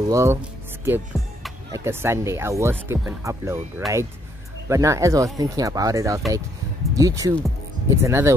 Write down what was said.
Will skip like a Sunday. I will skip an upload, right? But now as I was thinking about it, I was like, YouTube, it's another